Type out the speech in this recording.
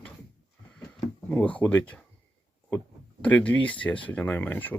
Ну, виходить от 3200, я сьогодні найменшу.